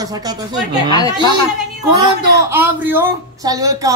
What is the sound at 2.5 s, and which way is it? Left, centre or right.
A man's voice, centre.